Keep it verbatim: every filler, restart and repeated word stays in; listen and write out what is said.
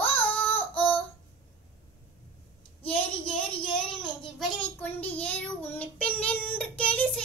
ஓ ஓ. ஏறு ஏறு ஏறு நெஞ்சில் வலிமை கொண்டு ஏறு, உன்னை பெண் என்று கேலி.